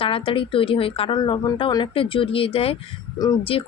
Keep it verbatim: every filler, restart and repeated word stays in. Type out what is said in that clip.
তাড়াতাড়ি তৈরি হয়, কারণ লবণটা অনেকটা জড়িয়ে দেয় যে।